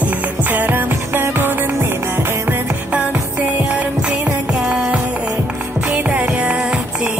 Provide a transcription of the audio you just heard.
기억처럼 널 보는 내 마음은 어느새 여름 지난 가을 기다렸지.